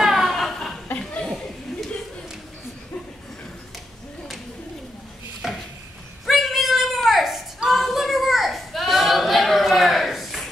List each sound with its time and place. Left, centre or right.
0.0 s chuckle: centre
0.8 s chuckle: left
5.4 s a sound: centre